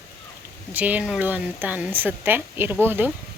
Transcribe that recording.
ಜೇನುಹುಳು ಅಂತ ಅನಿಸುತ್ತೆ, ಇರ್ಬೋದು.